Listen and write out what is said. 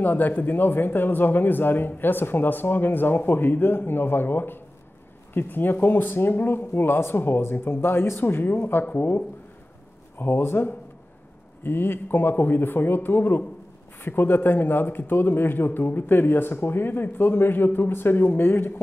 Na década de 90, elas organizarem, essa fundação organizar uma corrida em Nova York, que tinha como símbolo o laço rosa. Então, daí surgiu a cor rosa e, como a corrida foi em outubro, ficou determinado que todo mês de outubro teria essa corrida e todo mês de outubro seria o mês de